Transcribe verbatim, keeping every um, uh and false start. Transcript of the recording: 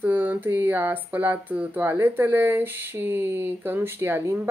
Întâi a spălat toaletele și că nu știa limba.